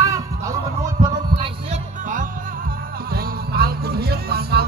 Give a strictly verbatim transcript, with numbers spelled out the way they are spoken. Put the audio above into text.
ទៅមិនរួច ផរុនផ្ដាច់ទៀត បាទ ចេញបាល់ជំហៀង បានបាល់។